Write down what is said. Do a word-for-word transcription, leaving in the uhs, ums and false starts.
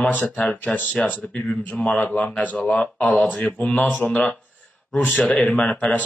Diplomatiya, təhlükəsizlik siyasəti bir-birimizin maraqlarını nəzərə alacağıq. Bundan sonra Rusiyada ermənipərəst.